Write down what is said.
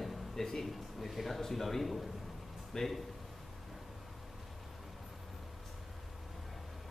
Es decir, en este caso si lo abrimos, ¿veis?